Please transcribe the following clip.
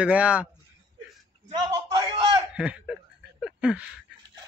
गया।